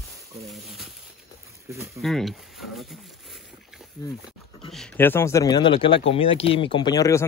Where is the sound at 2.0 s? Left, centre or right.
Centre.